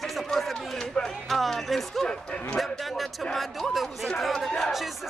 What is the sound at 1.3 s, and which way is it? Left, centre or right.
Speech, centre.